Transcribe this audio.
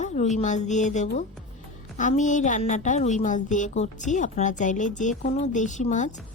রুই মাছ দিয়ে দেব। আমি এই রান্নাটা রুই মাছ দিয়ে করছি, আপনারা চাইলে যে কোনো দেশি মাছ।